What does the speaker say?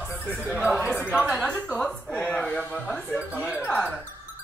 Esse aqui é o melhor de todos, pô. É, eu ia falar, Olha esse aqui, cara.